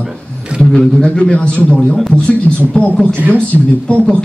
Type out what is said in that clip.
De l'agglomération d'Orléans. Pour ceux qui ne sont pas encore clients, si vous n'êtes pas encore